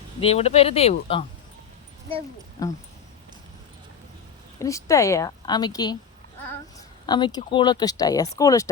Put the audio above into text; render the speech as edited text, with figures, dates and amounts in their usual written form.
ദേവുടെ പേര് ദേവു. ആ ആ, പിന്നെ ഇഷ്ടമായ അമ്മയ്ക്ക്? അമ്മയ്ക്ക് സ്കൂളൊക്കെ ഇഷ്ടമായ? സ്കൂൾ.